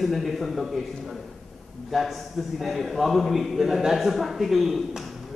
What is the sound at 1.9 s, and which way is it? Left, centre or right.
A man's voice, centre.